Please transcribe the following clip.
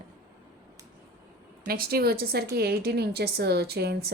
Next ఇవి వచ్చేసరికి 18 inches chains.